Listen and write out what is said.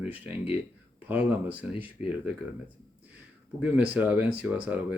Gümüş rengi parlamasını hiçbir yerde görmedim. Bugün mesela ben Sivas Araba